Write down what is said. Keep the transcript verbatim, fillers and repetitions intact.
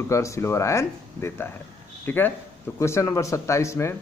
कर silver ion देता है। ठीक है, तो क्वेश्चन नंबर सत्ताईस में।